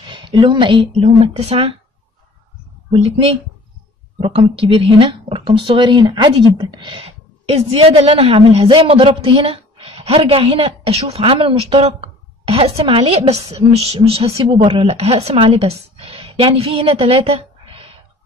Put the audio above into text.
اللي هما إيه؟ اللي هما التسعة والاتنين، الرقم الكبير هنا والرقم الصغير هنا، عادي جدا. الزيادة اللي أنا هعملها زي ما ضربت هنا، هرجع هنا أشوف عامل مشترك هقسم عليه بس، مش هسيبه بره، لا هقسم عليه بس. يعني في هنا 3.